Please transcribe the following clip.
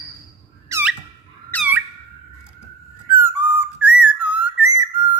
(no speech)